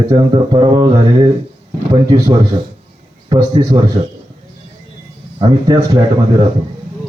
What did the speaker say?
त्याच्यानंतर पराभव झालेले 25 वर्ष, 35 वर्ष आम्ही त्याच फ्लॅटमध्ये राहतो.